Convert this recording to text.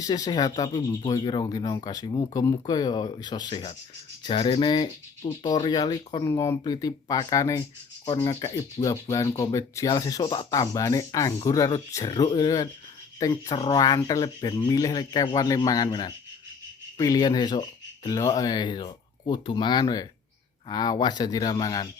Isih sehat, tapi mbuh iki 2 dina kasih. Muga-muga ya iso sehat. Jarene tutorial kon ngompliti pakane, kon ngekeki buah-buahan komplit. Jal sesuk tak tambahane anggur karo jeruk ini kan. Ting cerantel ben milih lek kewan le mangan menan. Pilihan sesuk delok ae sesuk. Kudu mangan wae. Awas janji ra mangan.